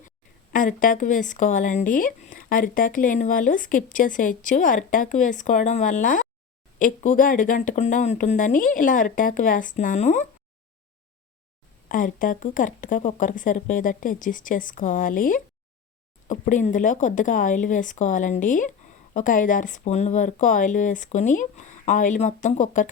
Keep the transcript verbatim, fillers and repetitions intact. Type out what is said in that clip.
అరిటాకు వేసుకోవాలండి. అరిటాకు లేని వాళ్ళు స్కిప్ చేసేయచ్చు. అరిటాకు వేసుకోవడం వల్ల ఎక్కువగా అడుగంటకుండా ఉంటుందని ఇలా అరిటాకు వేస్తున్నాను. అరిటాకు కరెక్ట్గా కుక్కర్కి సరిపోయేటట్టు అడ్జస్ట్ చేసుకోవాలి. ఇప్పుడు ఇందులో కొద్దిగా ఆయిల్ వేసుకోవాలండి. ఒక ఐదు ఆరు స్పూన్ల వరకు ఆయిల్ వేసుకుని ఆయిల్ మొత్తం కుక్కర్.